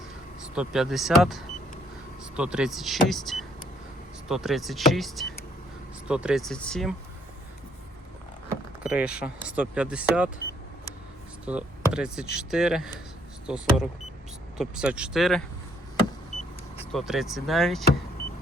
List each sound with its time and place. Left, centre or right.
0.5 s speech: centre
8.4 s speech: centre
11.4 s speech: centre
16.3 s vehicle: left
16.9 s speech: centre